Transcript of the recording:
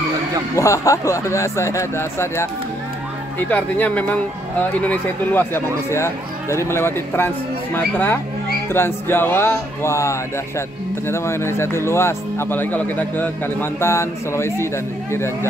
Jam. Wah, luar biasa ya, dahsyat ya. Itu artinya memang Indonesia itu luas ya, Bang Mus ya. Jadi melewati Trans Sumatera, Trans Jawa, wah dahsyat. Ternyata memang Indonesia itu luas, apalagi kalau kita ke Kalimantan, Sulawesi dan Irian Jaya.